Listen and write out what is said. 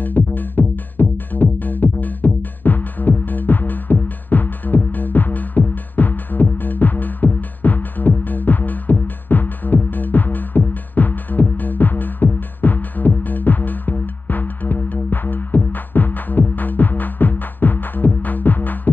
(no speech)